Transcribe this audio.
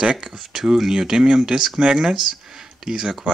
Deck of two neodymium disc magnets. These are quite